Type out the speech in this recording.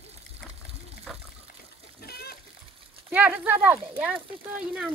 بیا رضا دا بیا. یا سی تو اینم.